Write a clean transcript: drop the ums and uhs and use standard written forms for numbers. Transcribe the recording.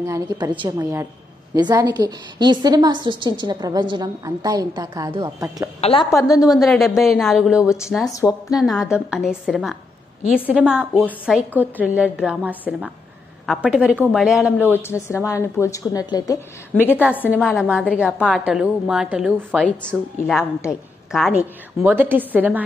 రంగానికి పరిచయం అయ్యాడు. నిజానికి ఈ సినిమా సృష్టించిన ప్రభంజనం అంతా ఇంతా కాదు అప్పట్లో. అలా 1974లో వచ్చిన స్వప్ననాదం అనే సినిమా. ఈ cinema ఓ psycho thriller drama cinema. అప్పటి వరకు మలయాళంలో వచ్చిన సినిమాలను పోల్చుకున్నట్లయితే మిగతా సినిమాల మాదిరిగా పాటలు, మాటలు, ఫైట్స్ ఇలా ఉంటాయి. కానీ మొదటి సినిమా.